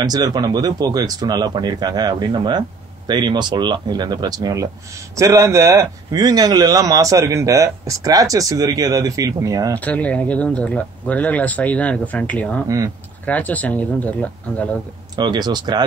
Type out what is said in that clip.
Consider பண்ணும்போது Poco X2 நல்லா பண்ணியிருக்காங்க அப்படின்னு நம்ம தைரியமா சொல்லலாம். இதுல எந்த பிரச்சனையும் இல்லை. சரிடா, இந்த வியூவிங் ஆங்கிள் எல்லாம் மாசா இருக்குன்ட்டு ஸ்கிராச்சஸ் இது வரைக்கும் ஏதாவது ஃபீல் பண்ணியா? தெரியல, எனக்கு எதுவும் தெரியல. கொரில்லா கிளாஸ் 5 தான் இருக்கு ஃப்ரண்ட்லயும். ஸ்கிராச்சஸ் எனக்கு எதுவும் தெரியல அந்த அளவுக்கு. Okay, so scratch.